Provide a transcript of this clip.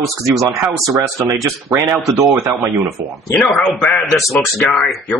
because he was on house arrest, and I just ran out the door without my uniform. You know how bad this looks, guy? You're